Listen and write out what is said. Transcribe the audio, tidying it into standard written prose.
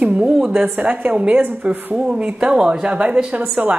Muda? Será que é o mesmo perfume? Então, ó, já vai deixando o seu like.